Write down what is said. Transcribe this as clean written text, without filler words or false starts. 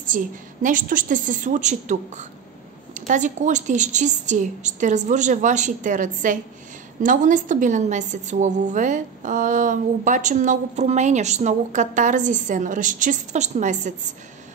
Нещо ще се случи тук. Тази кула ще изчисти, ще развърже вашите ръце. Много нестабилен месец, лъвове, обаче много променящ, много катарзисен, разчистващ месец.